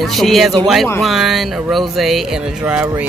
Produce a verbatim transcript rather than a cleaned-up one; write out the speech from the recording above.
She has a white wine, a rosé, and a dry red.